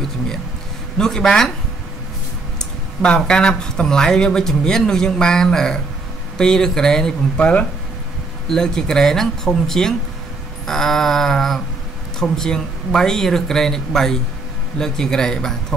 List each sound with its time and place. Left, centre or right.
0.9 s speech: centre
2.6 s speech: centre
7.3 s speech: left
8.5 s speech: centre
10.7 s a sound: centre
12.2 s speech: centre